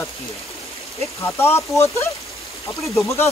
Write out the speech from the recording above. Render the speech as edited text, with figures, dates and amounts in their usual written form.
තියෙනවා. ඒ කතා පුවත අපිට දොමගස්.